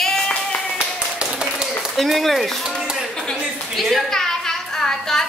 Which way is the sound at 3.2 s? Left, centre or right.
Centre.